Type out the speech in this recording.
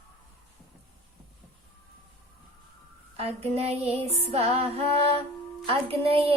ಅಗ್ನಯೇ ಸ್ವಾಹ, ಅಗ್ನಯೇ.